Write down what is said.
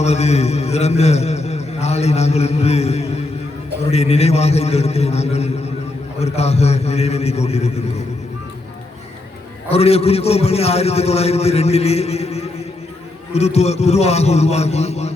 இறந்த நாளை நாங்கள் இன்று அவருடைய நினைவாக இந்த இடத்தில் நாங்கள் அவருக்காக நினைவேந்திக் கொண்டிருக்கின்றோம். அவருடைய குருத்துவ பணி 1902 குருவாக உருவாகி.